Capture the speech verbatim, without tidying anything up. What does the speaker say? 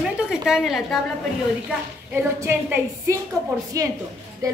Elementos que están en la tabla periódica, el ochenta y cinco por ciento de